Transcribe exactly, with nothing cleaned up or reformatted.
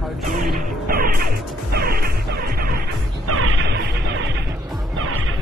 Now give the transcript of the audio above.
Join.